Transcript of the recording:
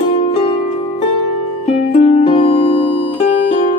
(no speech)